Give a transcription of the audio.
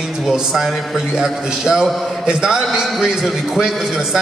We'll sign it for you after the show. It's not a meet and greet. It's going to be quick. It's going to sign.